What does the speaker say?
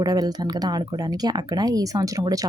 కూడా వెళ్తాను కదా ఆడుకోవడానికి. అక్కడ ఈ సంవత్సరం కూడా.